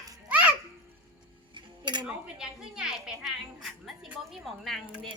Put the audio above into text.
กินได้ไหม เอาเป็นหยังคือใหญ่ไปห่างหันมันสิบ่มีหมองนางเด่น